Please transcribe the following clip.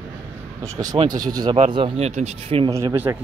Troszkę słońce świeci za bardzo. Nie, ten film może nie być taki.